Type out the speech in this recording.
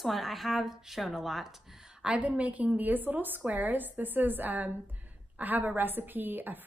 This one I have shown a lot. I've been making these little squares. This is, I have a recipe, a